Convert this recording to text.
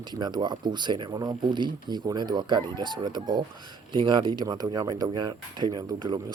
ဒီမှာသူကအပူစင်တယ်ပေါ့နော်။အပူဒီညီကိုနဲ့သူကကတ်နေတယ်ဆိုတဲ့သဘော။၄၅ဒီဒီမှာ3ညပိုင်း3ညထိတ်နေသူဒီလိုမျိုး။